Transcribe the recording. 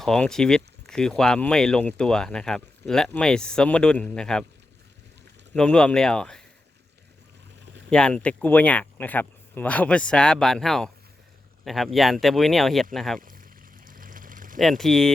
ของชีวิตคือความไม่ลงตัวนะครับ และไม่สมดุลนะครับ รวมๆแล้ว ย่านแต่กูบ่ยากนะครับว่าภาษาบ้านเฮา นะครับย่านแต่บ่มีแนวเฮ็ดนะครับ แทนที่